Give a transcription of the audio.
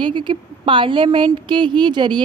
क्योंकि पार्लियामेंट के ही जरिए।